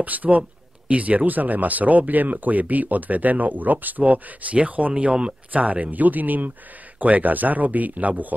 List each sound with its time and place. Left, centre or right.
0.0 s speech: right
4.9 s speech: right
5.5 s speech: right